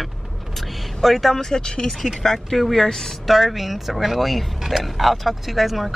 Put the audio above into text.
Ahorita vamos a Cheesecake Factory. We are starving, so we're gonna go eat. Then I'll talk to you guys more.